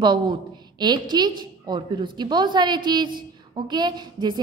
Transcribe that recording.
बहुत, एक चीज और फिर उसकी बहुत सारी चीज। ओके, जैसे।